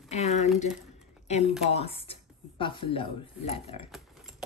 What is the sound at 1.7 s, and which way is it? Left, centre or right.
Speech, centre.